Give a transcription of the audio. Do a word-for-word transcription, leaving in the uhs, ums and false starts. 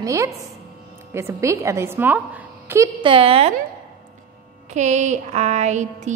It's it's big and it's small. Kitten, K I T.